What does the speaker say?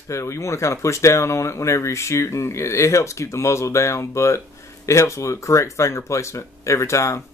Pedal. You want to kind of push down on it whenever you're shooting. It helps keep the muzzle down, but it helps with correct finger placement every time.